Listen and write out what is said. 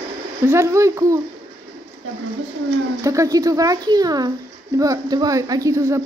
Za dvojku. Já profesionál. Tak ať ti to vrátí, ne? Nebo ať ti to.